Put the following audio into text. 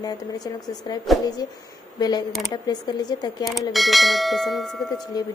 नए तो मेरे चैनल को सब्सक्राइब कर लीजिए, बेल आइकन घंटा प्रेस कर लीजिए ताकि आने वाले वीडियो का नोटिफिकेशन मिल सके। तो चलिए।